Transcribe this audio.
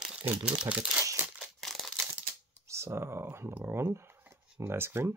into the package. So, number one, nice green.